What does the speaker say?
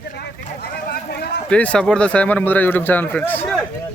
Please support the Simon Mudra YouTube channel, friends.